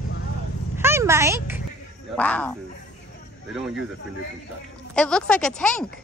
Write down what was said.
Hi, Mike. Yep, wow. They don't use it for new construction. It looks like a tank.